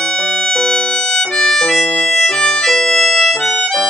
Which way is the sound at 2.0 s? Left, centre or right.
Centre.